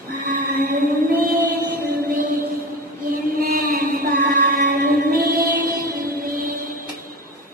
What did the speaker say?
வாருமேசுவே, என்ன வாருமேசுவே.